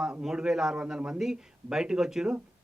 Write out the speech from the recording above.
3600 మంది బయటకు వచ్చారు.